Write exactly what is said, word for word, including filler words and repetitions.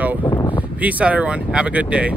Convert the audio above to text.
So peace out, everyone. Have a good day.